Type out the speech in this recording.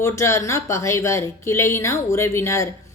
போற்றார்னா பகைவர், கிளைனா உறவினர்.